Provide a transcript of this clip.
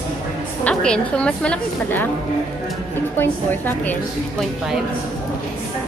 Akin, so mas malaki pala. 6.4 sa akin, 6.5.